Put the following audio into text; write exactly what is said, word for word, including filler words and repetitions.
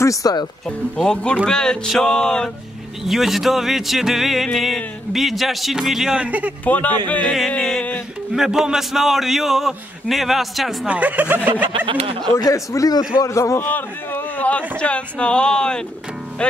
Freestyle. O gurbetqar, ju çdo vit që të vini, mbi gjashtëqind milion po na bini. Me bo mes me ardh ju, neve as qenë s'na ardh. Okej, s'po lidhet fare tamam. Ardh ju, as qenë s'na hajn. E.